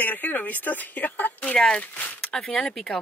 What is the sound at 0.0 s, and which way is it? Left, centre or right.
Speech, left.